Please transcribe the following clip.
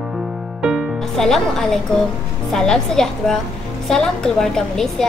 Assalamualaikum, salam sejahtera, salam keluarga Malaysia.